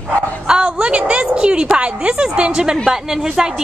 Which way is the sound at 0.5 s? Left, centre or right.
Centre.